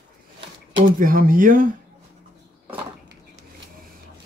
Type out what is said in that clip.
Und wir haben hier